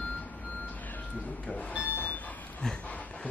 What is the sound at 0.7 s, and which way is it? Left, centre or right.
Vehicle, left.